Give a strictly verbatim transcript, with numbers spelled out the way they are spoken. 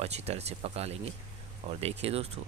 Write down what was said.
अच्छी तरह से पका लेंगे। और देखिए दोस्तों।